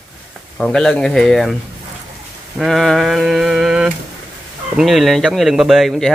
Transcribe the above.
Còn cái lưng thì nó cũng như là giống như lưng 3B cũng vậy.